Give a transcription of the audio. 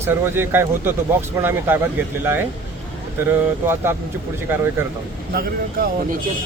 सर्व जे काय होतं तो बॉक्स पण आम्ही ताब्यात घेतलेला आहे. तर तो आता आमची पुढची कारवाई करत आहोत. नागरिकांना काय आव्हान?